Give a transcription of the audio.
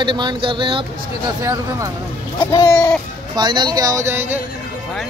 Demand कर रहे हैं आप? इसके 10,000 रुपये मांग रहा हूँ। फाइनल क्या हो जाएंगे?